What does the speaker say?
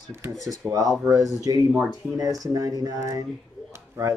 Francisco Alvarez, JD Martinez to 99. Riley.